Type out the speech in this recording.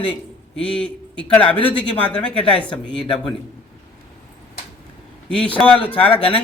ఇక్కడ అభివృద్ధికి మాత్రమే కేటాయిస్తాం ఈ డబ్బుని. ఈ వాళ్ళు చాలా ఘనంగా.